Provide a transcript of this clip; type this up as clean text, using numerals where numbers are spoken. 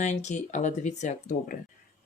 Тоненький, але дивіться, як добре.